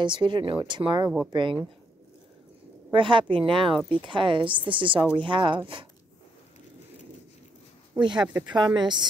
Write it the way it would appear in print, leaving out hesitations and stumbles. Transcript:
We don't know what tomorrow will bring. We're happy now because this is all we have. We have the promise.